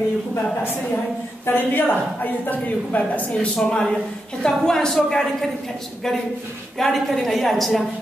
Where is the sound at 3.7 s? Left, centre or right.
Centre.